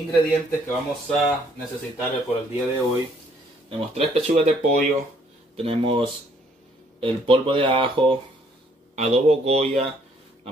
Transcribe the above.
Ingredientes que vamos a necesitar por el día de hoy. Tenemos 3 pechugas de pollo, tenemos el polvo de ajo, adobo Goya, la